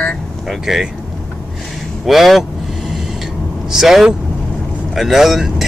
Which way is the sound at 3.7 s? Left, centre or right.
Centre.